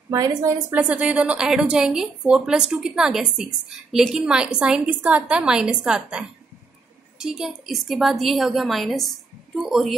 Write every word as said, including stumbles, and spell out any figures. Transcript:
Minus minus plus है तो ये दोनों ऐड हो जाएंगे, four plus two कितना आ गया सिक्स, लेकिन साइन किसका आता है, माइनस का आता है, ठीक है। इसके बाद ये हो गया माइनस टू और ये।